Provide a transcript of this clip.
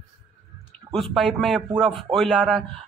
उस पाइप में ये पूरा ऑयल आ रहा है।